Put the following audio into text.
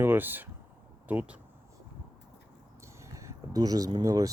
Тут дуже змінилось.